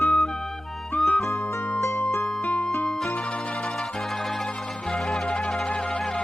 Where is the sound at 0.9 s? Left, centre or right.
Left.